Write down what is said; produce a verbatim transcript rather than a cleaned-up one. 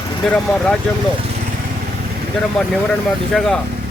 ఇందిరమ్మ రాజ్యంలో ఇందిరమ్మ నివారణ దిశగా